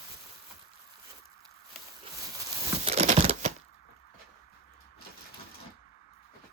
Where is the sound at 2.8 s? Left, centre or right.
Right.